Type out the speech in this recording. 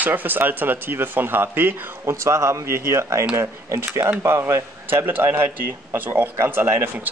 Surface-Alternative von HP. Und zwar haben wir hier eine entfernbare Tablet-Einheit, die also auch ganz alleine funktioniert.